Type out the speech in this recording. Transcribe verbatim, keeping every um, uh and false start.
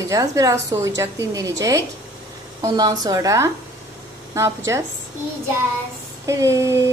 Biraz soğuyacak, dinlenecek. Ondan sonra ne yapacağız? Yiyeceğiz. Evet.